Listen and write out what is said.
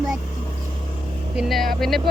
പിന്നെ.